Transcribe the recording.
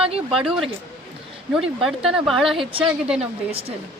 ಬಡವರಿಗೆ ನೋಡಿ, ಬಡತನ ಬಹಳ ಹೆಚ್ಚಾಗಿದೆ ನಮ್ಮ ದೇಶದಲ್ಲಿ.